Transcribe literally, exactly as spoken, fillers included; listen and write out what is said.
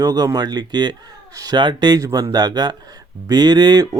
ವಿನಿಯೋಗ ಮಾಡಲಿಕ್ಕೆ ಶಾರ್ಟೇಜ್ ಬಂದಾಗ ಬೇರೆ.